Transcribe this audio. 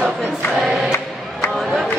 Open sleigh.